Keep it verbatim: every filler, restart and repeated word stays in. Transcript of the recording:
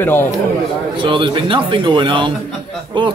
Been awful. So there's been nothing going on, but.